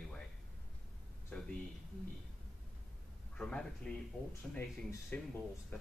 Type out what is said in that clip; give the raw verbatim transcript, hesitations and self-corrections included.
Anyway, so the, the chromatically alternating symbols that